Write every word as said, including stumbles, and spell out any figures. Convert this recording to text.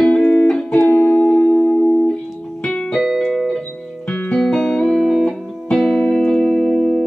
(no speech)